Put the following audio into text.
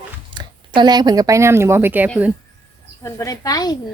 ตอนแรกเพิ่นก็ไปนำอยู่บ่ไปแก้พื้น เพิ่นบ่ได้ไป.